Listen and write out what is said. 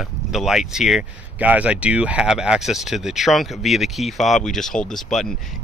The lights here. Guys, I do have access to the trunk via the key fob. We just hold this button.